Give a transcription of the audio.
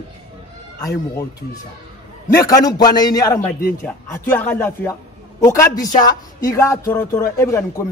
A ye mɔgɔw to yen sa. Ne kanu banna i ni hadamaden cɛ, a to yen a ka lafiya. O ka bisa i k'a tɔɔrɔ tɔɔrɔ e bɛ ka nin ko.